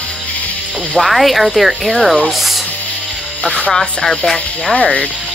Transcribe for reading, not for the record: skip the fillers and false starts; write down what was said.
Why are there arrows across our backyard?